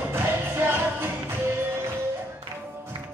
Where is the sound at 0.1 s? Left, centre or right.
Right.